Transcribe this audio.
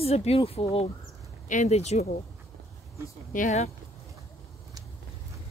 This is a beautiful home and the jewel. This one. Yeah.